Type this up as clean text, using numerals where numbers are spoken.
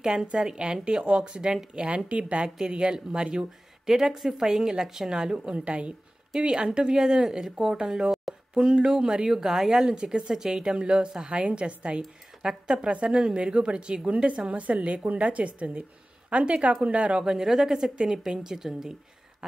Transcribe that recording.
Cancer, anti oxidant, anti bacterial మరియు detoxifying లక్షణాలు ఉంటాయి. ఇవి అంటువ్యాధులను ఎదుర్కోవటంలో, పుండ్లు మరియు గాయాలను చికిత్స చేయటంలో సహాయం చేస్తాయి. రక్త ప్రసరణను మెరుగుపరిచి గుండె సమస్యలు లేకుండా చేస్తుంది. అంతేకాకుండా రోగనిరోధక శక్తిని పెంచుతుంది.